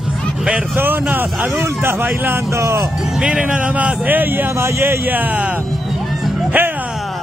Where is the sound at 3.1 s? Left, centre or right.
Centre; by 5.2 s right.